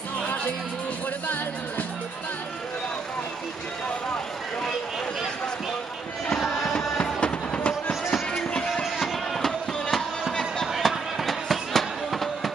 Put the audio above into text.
Enragé ouvre le bal.